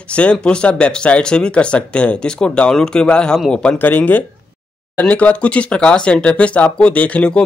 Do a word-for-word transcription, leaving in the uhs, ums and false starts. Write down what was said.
Same process आप website से भी कर सकते हैं। तो इसको डाउनलोड के बाद हम ओपन करेंगे। करने के बाद कुछ इस प्रकार से इंटरफेस आपको देखने को।